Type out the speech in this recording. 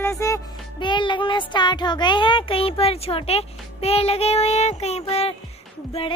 से पेड़ लगना स्टार्ट हो गए हैं। कहीं पर छोटे पेड़ लगे हुए हैं, कहीं पर बड़े।